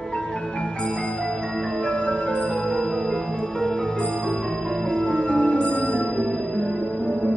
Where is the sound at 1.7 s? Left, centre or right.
Left.